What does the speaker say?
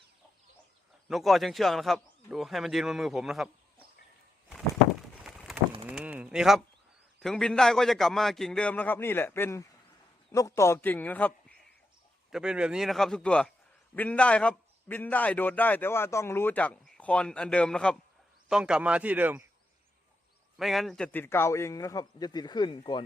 นกก็เชื่องๆนะครับ ดูให้มันยืนบนมือผมนะครับ นี่ครับ ถึงบินได้ก็จะกลับมากิ่งเดิมนะครับ นี่แหละเป็น นกต่อกิ่งนะครับ จะเป็นแบบนี้นะครับ ทุกตัว บินได้ครับ บินได้โดดได้ แต่ว่าต้องรู้จักคอนอันเดิมนะครับ ต้องกลับมาที่เดิม ไม่งั้นจะติดกาวเองนะครับ จะติดขึ้นก่อน